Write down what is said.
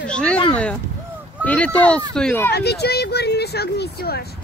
Жирную или толстую? А ты что, Егор, мешок несешь?